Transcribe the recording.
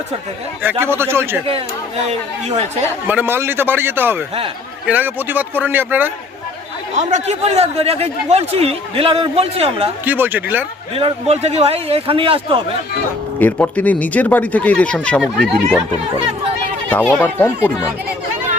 বছর থেকে। একই মতো চলছে? থেকে, ই হয়েছে। মানে মাল নিতে বাড়ি যেতে হবে? হ্যাঁ। এর আগে প্রতিবাদ করেননি আপনারা? আমরা কি পরিবাদ করি? একে বলছি, ডিলারের বলছি আমরা। কি বলছে ডিলার? ডিলার বলছে কি ভাই এখানেই আসতে হবে। এরপর তিনি নিজের বাড়ি থেকেই রেশন সামগ্রী বিলি বন্টন করেন, তাও আবার কম পরিমাণে।